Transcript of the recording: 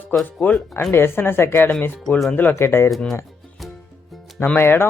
School and SNS academy school வந்து locate ஆகிருக்குங்க. நம்ம இடம்.